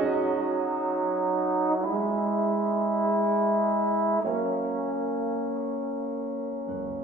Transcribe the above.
(no speech)